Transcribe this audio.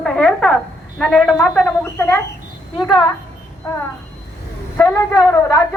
ಅಂತ ಹೇಳ್ತಾ ನಾನು ಎರಡು ಮಾತನ್ನು ಮುಗಿಸ್ತೇನೆ. ಈಗ ಶೈಲಜಾ ಅವರು ರಾಜ್ಯ.